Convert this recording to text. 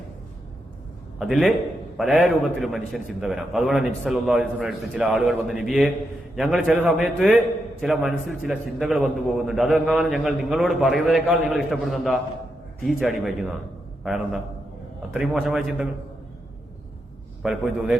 അതില് പല രൂപത്തിലും മനുഷ്യൻ ചിന്ത വരാം. അതുകൊണ്ടാണ് നബി സല്ലല്ലാഹു അലൈഹി വസല്ലം അടുത്ത് ചില ആളുകൾ വന്ന്, നബിയെ, ഞങ്ങൾ ചില സമയത്ത് ചില മനസ്സിൽ ചില ചിന്തകൾ വന്നു പോകുന്നുണ്ട്, അതെങ്ങാനും ഞങ്ങൾ നിങ്ങളോട് പറയുന്നതിനേക്കാൾ നിങ്ങൾ ഇഷ്ടപ്പെടുന്ന എന്താ? തീ ചാടി മരിക്കുന്നതാണ്. കാരണം എന്താ? അത്രയും മോശമായ ചിന്തകൾ പലപ്പോഴും തോന്നുന്നു.